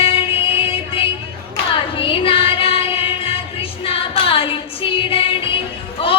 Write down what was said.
പാഹി നാരായണ കൃഷ്ണ പാലിച്ചിടണേ.